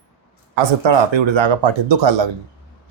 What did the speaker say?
असं तळा आता एवढी जागा पाठीत दुखायला लागली.